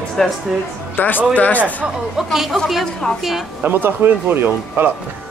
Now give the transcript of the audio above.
Test het. Test, test. Oh, oké. Hij moet dat gewoon voor jou. Voilà.